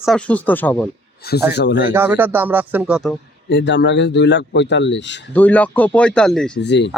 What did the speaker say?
সুস্থ সবল। সুস্থ সবল। এই গাভীটার দাম রাখছেন কত? এর দাম রাখেছে 2,45,000। 2,45,000। জি।